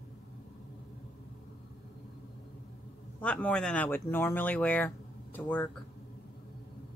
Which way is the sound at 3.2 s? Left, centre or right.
Centre.